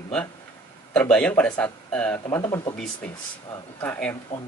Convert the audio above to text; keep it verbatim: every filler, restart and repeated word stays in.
Terbayang pada saat eh, teman-teman pebisnis, eh, U K M.